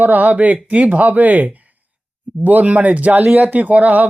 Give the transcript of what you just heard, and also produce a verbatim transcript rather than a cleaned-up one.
করা হবে, কিভাবে মানে জালিয়াতি করা হবে।